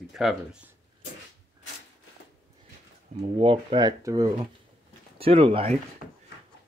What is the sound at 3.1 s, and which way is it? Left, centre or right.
Speech, right.